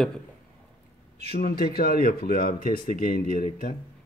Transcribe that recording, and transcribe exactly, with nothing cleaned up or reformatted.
Şunun tekrarı yapılıyor abi, test again diyerekten.